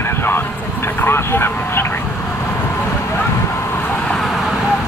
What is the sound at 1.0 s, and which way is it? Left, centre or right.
Vehicle, left.